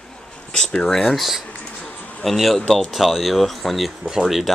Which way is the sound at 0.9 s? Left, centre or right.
Centre.